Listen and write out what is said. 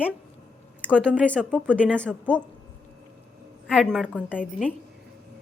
ಕೊತ್ತಂಬರಿ ಸೊಪ್ಪು, ಪುದೀನ ಸೊಪ್ಪು ಆ್ಯಡ್ ಮಾಡ್ಕೊತಾ ಇದ್ದೀನಿ.